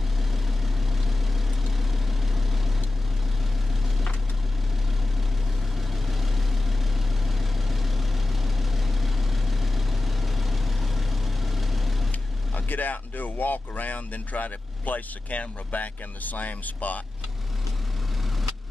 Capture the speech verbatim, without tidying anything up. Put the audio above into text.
I'll get out and do a walk around, then try to place the camera back in the same spot.